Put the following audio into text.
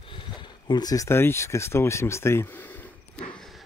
Улица Историческая, 183.